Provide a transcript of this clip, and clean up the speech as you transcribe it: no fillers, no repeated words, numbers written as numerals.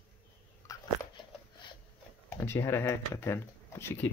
And she had a hair clip in, but she keeps.